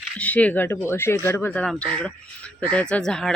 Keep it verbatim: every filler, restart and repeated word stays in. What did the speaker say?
शेगट बो शेगट बोलतात आमच्या इकडं. तर त्याचं झाड.